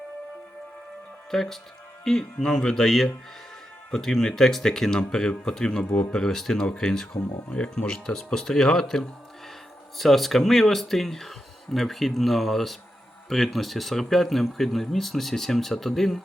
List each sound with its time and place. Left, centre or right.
1.3 s speech: centre
6.1 s speech: centre